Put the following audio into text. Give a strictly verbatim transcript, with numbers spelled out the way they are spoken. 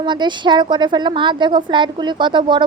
তোমাদের শেয়ার করে ফেললাম। আর দেখো ফ্লাইটগুলি কত বড়।